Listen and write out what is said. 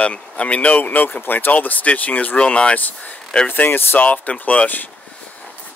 I mean, no complaints. All the stitching is real nice. Everything is soft and plush.